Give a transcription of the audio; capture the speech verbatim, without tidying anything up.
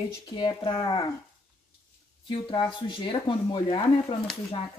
Que é pra filtrar a sujeira quando molhar, né? Pra não sujar a